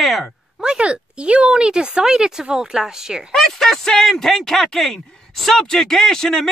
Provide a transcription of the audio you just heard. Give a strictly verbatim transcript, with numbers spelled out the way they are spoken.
Michael, you only decided to vote last year. It's the same thing, Kathleen. Subjugation of